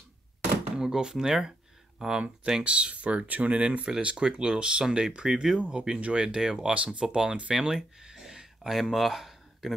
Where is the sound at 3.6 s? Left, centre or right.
Right.